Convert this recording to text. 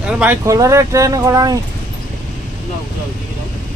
ଆରେ ଭାଇ, ଖୋଲରେ, ଟ୍ରେନ ଗଲାଣି।